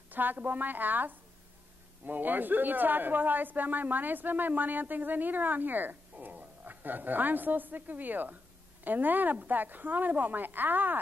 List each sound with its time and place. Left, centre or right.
0.1 s a woman's voice: right